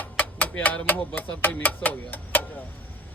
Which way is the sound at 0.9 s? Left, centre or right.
Left.